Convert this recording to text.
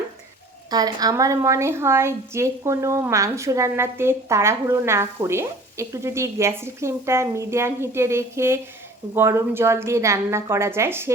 আর আমার মনে হয় যে কোনো মাংস রান্নাতে তাড়াহুড়ো না করে একটু যদি গ্যাসের ফ্লেমটা মিডিয়াম হিটে রেখে গরম জল দিয়ে রান্না করা যায়,